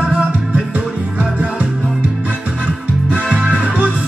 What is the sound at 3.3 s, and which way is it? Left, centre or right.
Music, right.